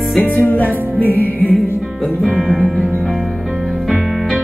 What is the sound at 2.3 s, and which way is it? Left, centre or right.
Music, centre.